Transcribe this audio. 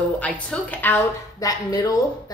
I took out that middle,